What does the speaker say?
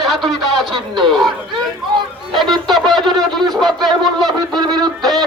হাতুড়ি তারা চিহ্নে। এই নিত্য প্রয়োজনীয় জিনিসপত্রের মূল্য বৃদ্ধির বিরুদ্ধে।